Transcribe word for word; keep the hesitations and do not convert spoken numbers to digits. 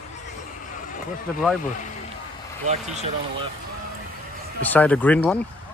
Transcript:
Where's the driver? Black t-shirt on the left. Beside the green one?